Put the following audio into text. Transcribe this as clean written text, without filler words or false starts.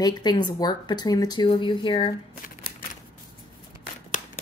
Make things work between the two of you here.